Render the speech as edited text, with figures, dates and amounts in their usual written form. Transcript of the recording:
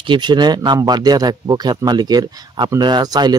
ডিসক্রিপশনে নাম্বার দেওয়া থাকবো ক্ষেত মালিকের, আপনারা চাইলে।